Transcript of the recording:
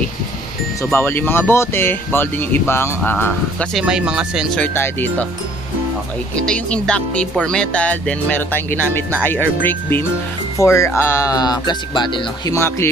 So bawal yung mga bote, bawal din yung ibang kasi may mga sensor tayo dito. Okay, ito yung inductive for metal, then meron tayong ginamit na IR brake beam for plastic bottle, no? Yung mga clear.